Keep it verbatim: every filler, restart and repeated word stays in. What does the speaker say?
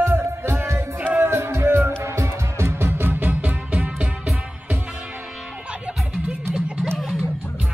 Birthday to you.